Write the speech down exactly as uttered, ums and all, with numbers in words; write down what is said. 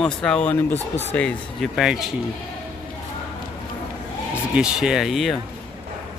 Mostrar o ônibus pra vocês de pertinho. Os guichês aí, ó.